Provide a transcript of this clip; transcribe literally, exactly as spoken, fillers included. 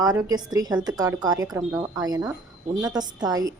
Aarogyasri health card కార్యక్రమంలో ఆయన ఉన్నత స్థాయి.